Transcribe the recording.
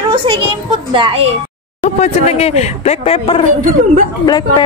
Sing input, Mbak e. Apa jenenge? Black pepper. Black pepper.